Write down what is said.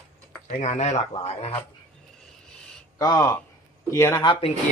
ใช้งานได้หลากหลายนะครับ ก็เกียร์นะครับเป็นเกียร์